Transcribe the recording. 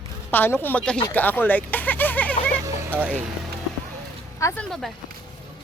Paano kung magkahika ako like, oh, eh. Asan ba ba?